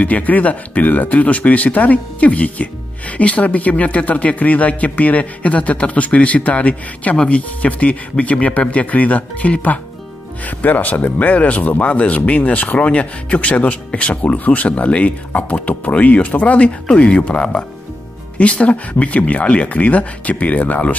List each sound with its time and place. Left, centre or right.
0.0 s speech: left